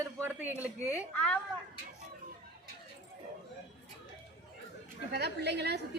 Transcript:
போறதுக்கு எங்களுக்கு. இப்பதான் பிள்ளைங்களாம் சுத்தி.